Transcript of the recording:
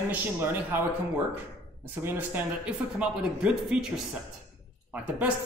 Machine learning, how it can work. And so we understand that if we come up with a good feature set, like the best